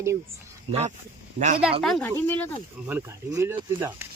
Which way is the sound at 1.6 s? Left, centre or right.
Centre.